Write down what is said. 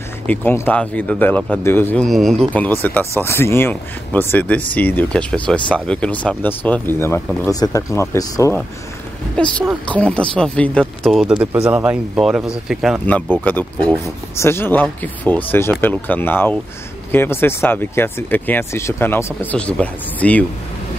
E contar a vida dela pra Deus e o mundo. Quando você tá sozinho, você decide o que as pessoas sabem e o que não sabem da sua vida. Mas quando você tá com uma pessoa, a pessoa conta a sua vida toda, depois ela vai embora, você fica na boca do povo. Seja lá o que for, seja pelo canal, porque você sabe que quem assiste o canal são pessoas do Brasil.